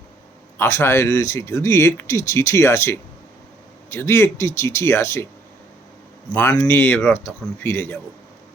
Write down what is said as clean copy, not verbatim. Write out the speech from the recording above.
আশায় রয়েছে যদি একটি চিঠি আসে, যদি একটি চিঠি আসে, মান নিয়ে এবার তখন ফিরে যাব।